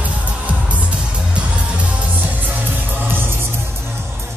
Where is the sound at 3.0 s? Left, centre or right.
Right.